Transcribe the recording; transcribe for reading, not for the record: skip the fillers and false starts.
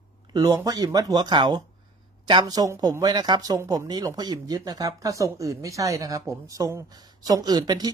หลวงพ่ออิ่มวัดหัวเขา จำทรงผมไว้นะครับ ทรงผมนี้หลวงพ่ออิ่มยึดนะครับ ถ้าทรงอื่นไม่ใช่นะครับผมทรงอื่นเป็นที่